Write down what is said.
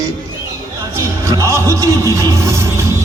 आहुती दिली.